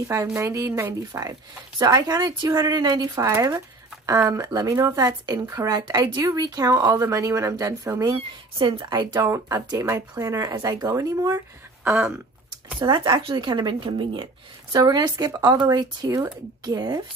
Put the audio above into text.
5, 90, 95. So I counted 295. Let me know if that's incorrect. I do recount all the money when I'm done filming since I don't update my planner as I go anymore. So that's actually kind of been convenient. So we're going to skip all the way to gifts.